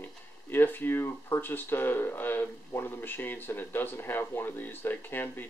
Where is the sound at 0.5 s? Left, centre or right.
Left.